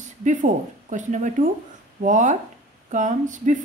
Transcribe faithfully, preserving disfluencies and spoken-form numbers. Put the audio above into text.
Before. Question number two, what comes before?